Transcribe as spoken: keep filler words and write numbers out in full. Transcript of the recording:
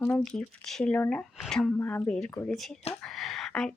কোনো গিফট ছিল না, মা বের করেছিল। আর।